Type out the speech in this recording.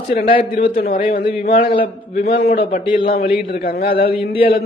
2021 வரை வந்து விமானங்களோட பட்டியல்லாம் வெளியிட்டு இருக்காங்க. அதாவது இந்தியாவிலேருந்து.